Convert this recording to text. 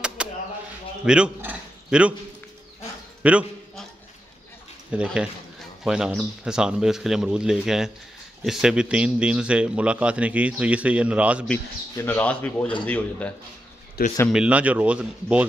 वीरू वीरू वीरू, ये देखें वो हसान भाई उसके लिए अमरूद लेके आए। इससे भी 3 दिन से मुलाकात नहीं की, तो इससे ये नाराज़ भी बहुत जल्दी हो जाता है, तो इससे मिलना जो रोज़ बहुत।